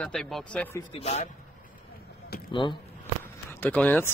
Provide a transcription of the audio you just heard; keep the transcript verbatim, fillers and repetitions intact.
Na tej boxe, fifty bar. No, to je koniec.